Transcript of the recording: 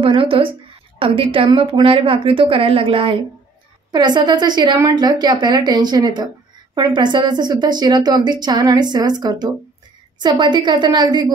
बनवतोच, अगदी टम्म फुगणारी भाकरी तो करायला लागला आहे. प्रसादाचा शिरा म्हटलं की आपल्याला टेन्शन येतं, पण प्रसादाचा सुद्धा शिरा तो अगदी छान आणि सहज करतो. चपाती करताना अगदी.